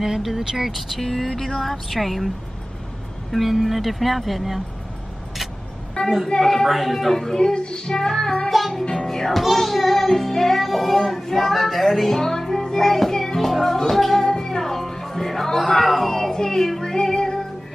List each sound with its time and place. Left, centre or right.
0.2 s music: centre
1.0 s a sound: centre
1.6 s music: centre
6.0 s child singing: left
6.4 s a sound: centre
6.7 s music: centre
7.2 s child singing: centre
8.5 s music: centre
8.9 s music: centre
9.3 s music: centre
14.3 s music: left; by 16.1 s centre
16.1 s a child's voice: centre
16.8 s music: centre